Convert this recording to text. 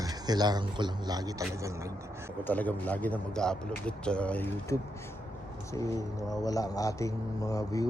Kailangan ko lang lagi talagang ako talagang lagi na mag-upload sa YouTube kasi nawawala ang ating mga view.